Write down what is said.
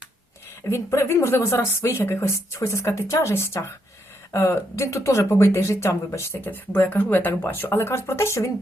Він, можливо, зараз в своїх якихось, хочеться сказати, тяжестях. Він тут теж побитий життям, вибачте, бо я кажу, я так бачу. Але кажуть про те, що він.